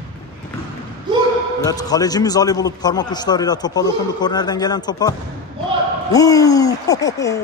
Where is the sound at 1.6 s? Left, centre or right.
Centre.